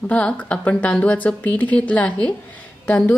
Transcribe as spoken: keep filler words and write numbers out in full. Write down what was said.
भाग आपण तांदूळाचं पीठ घेतलं आहे. तांदूळ.